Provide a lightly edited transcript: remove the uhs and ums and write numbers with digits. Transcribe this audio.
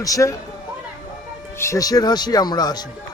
বলছে শেষের হাসি আমরা আসব।